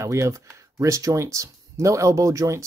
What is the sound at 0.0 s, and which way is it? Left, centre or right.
Speech, right.